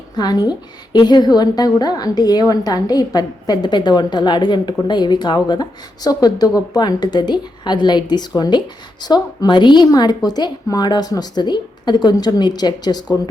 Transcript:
కానీ ఏ వంట కూడా అంటే ఏ వంట అంటే ఈ పెద్ద పెద్ద వంటలు అడుగంటకుండా ఏవి కావు కదా. సో కొద్ది గొప్ప అంటుతుంది, అది లైట్ తీసుకోండి. సో మరీ మాడిపోతే మాడాసన వస్తుంది, అది కొంచెం మీరు చెక్ చేసుకుంటూ.